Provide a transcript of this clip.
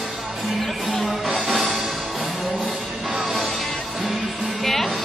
Quê?